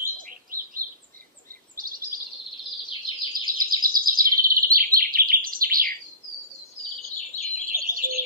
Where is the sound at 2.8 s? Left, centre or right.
Centre.